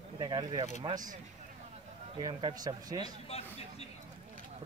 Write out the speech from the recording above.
Ήταν καλύτεροι από εμάς. Είχαμε κάποιες απουσίες.